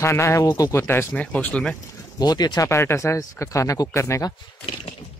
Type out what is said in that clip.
खाना है वो कुक होता है इसमें हॉस्टल में। बहुत ही अच्छा अपैरेटस है इसका खाना कुक करने का।